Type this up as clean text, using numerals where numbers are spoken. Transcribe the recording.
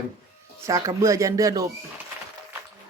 สากกระเบือยันเรือรบ